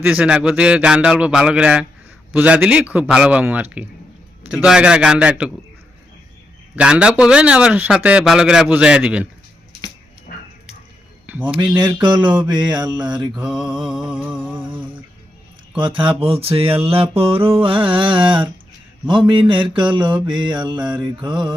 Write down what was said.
দিছে না, গতিকে গানটা অল্প ভালো করে বুঝা দিলি খুব ভালো পাবো আর কি। তো দয়া করে গানটা একটু গানটাও করবেন, আবার সাথে ভালো করে বুঝাইয়া দিবেন। মমিনের কলবে আল্লাহর ঘর, কথা বলছে আল্লাহ পরোয়ার, মমিনের কলবে আল্লাহর ঘর।